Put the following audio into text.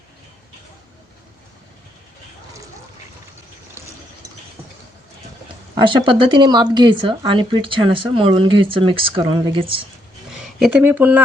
अशा पद्धतीने माप घ्यायचं आणि पीठ छान असं मळून घ्यायचं मिक्स करून लगेच. इथे मी पुन्हा.